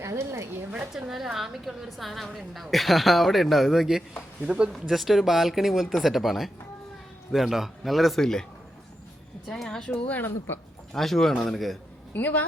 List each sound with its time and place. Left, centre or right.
0.0 s a woman's voice: right
0.9 s a woman's voice: centre
9.5 s a woman's voice: centre
10.1 s speech: left
10.9 s a woman's voice: centre
12.1 s speech: left